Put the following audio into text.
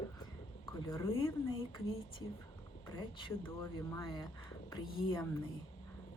Кольори в неї квітів пречудові, має приємний.